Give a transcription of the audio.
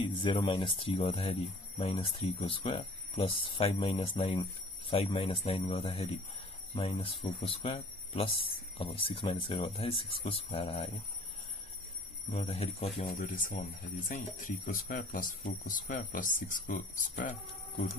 0 minus 3 गर्दाखेरि minus 3को square plus 5 minus 9, 5 minus 9 गर्दाखेरि minus 4को square plus अब 6 माइनस 0 गर्दाखेरि 6को स्क्वायर आयो। गर्दाखेरि कति आउँदो रहेछ भन्दाखेरि चाहिँ 3को स्क्वायर प्लस 4को स्क्वायर प्लस 6को स्क्वायरको।